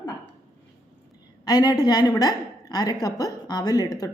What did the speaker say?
അതിനായിട്ട് ഞാനിവിടെ 1/2 കപ്പ് അവലെടുത്തിട്ടുണ്ട്.